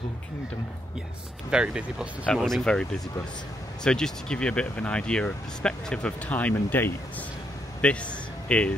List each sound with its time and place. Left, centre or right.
1.5 s speech: centre
2.3 s speech: centre; by 7.2 s left
7.8 s speech: centre